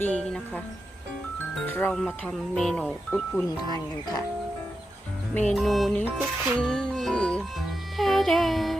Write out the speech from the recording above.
ดีนะคะ เรามาทำเมนูอุ่นๆทานกันค่ะ เมนูนี้ก็คือ แท้แด